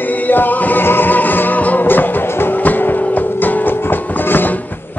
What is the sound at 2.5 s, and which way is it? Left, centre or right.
Music, left.